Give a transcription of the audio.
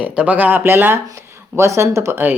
तर बघा, आपल्याला वसंत.